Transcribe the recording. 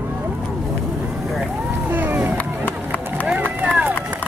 There we go.